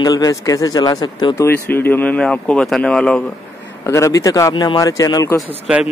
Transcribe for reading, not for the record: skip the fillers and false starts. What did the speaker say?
Single phase कैसे चला सकते हो, तो इस वीडियो में मैं आपको बताने वाला होगा। अगर अभी तक आपने हमारे चैनल को सब्सक्राइब